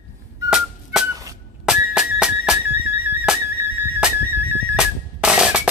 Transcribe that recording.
(no speech)